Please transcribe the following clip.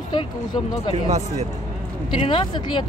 Столько уже много лет. 13 лет. 13 лет.